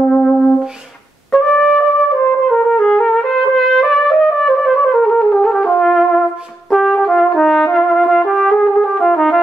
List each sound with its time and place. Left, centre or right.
0.0 s music: centre
1.3 s brass instrument: centre
2.5 s trumpet: centre
6.7 s brass instrument: centre